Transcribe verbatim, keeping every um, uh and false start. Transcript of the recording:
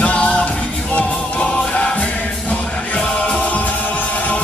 Amigo, coraje, adiós.